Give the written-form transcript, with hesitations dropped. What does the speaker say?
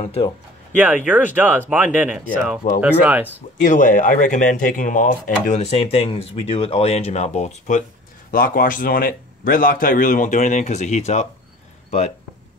It too. Yeah, yours does. Mine didn't, so well, that's nice. Either way, I recommend taking them off and doing the same things we do with all the engine mount bolts. Put lock washers on it. Red Loctite really won't do anything because it heats up, but